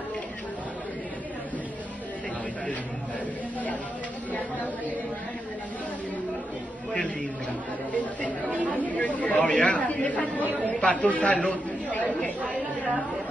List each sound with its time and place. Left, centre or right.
7.9 s speech: left